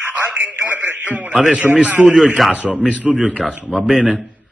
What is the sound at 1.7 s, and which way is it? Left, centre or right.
Speech, right.